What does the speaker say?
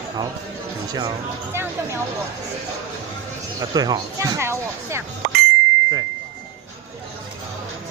好，等一下哦。这样就没有我。啊，对哈。这样才有我，这样。对。